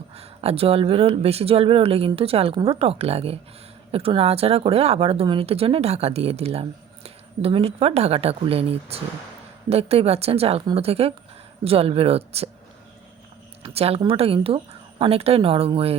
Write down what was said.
আর বেশি জল বেরোলে কিন্তু চাল কুমড়ো টক লাগে। একটু নাড়াচাড়া করে আবার 2 মিনিটের জন্য ঢাকা দিয়ে দিলাম। 2 মিনিট পর ঢাকাটা খুলে নিচ্ছি। দেখতেই পাচ্ছেন চাল কুমড়ো থেকে জল বেরোচ্ছে। চাল কুমড়োটা কিন্তু অনেকটাই নরম হয়ে।